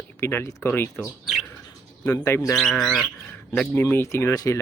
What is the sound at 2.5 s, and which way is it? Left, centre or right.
Speech, centre.